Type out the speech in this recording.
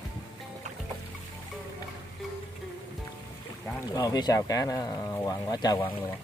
Phía sau cá nó quặn quá trời quặn luôn.